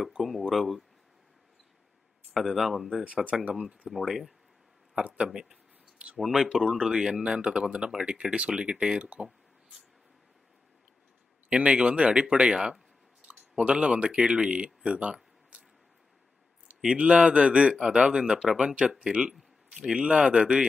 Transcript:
இருக்கும் உறவு, அதுதான் வந்து சத்சங்கத்தினுடைய அர்த்தமே. உண்மை பொருள்ன்றது என்னன்றதை வந்து நம்ம அடிக்கடி சொல்லிக்கிட்டே இருக்கோம். இன்னைக்கு வந்து அடிப்படையாக முதல்ல வந்த கேள்வி இதுதான். இல்லாதது, அதாவது இந்த பிரபஞ்சத்தில் இல்லாதது.